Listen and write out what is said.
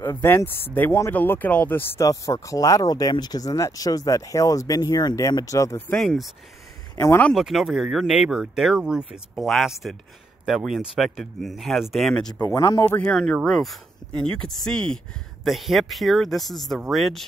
Vents. They want me to look at all this stuff for collateral damage because then that shows that hail has been here and damaged other things. And when I'm looking over here, your neighbor, their roof is blasted that we inspected and has damage. But when I'm over here on your roof, and you could see the hip here, this is the ridge.